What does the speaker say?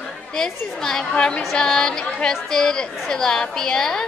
This is my Parmesan crusted tilapia.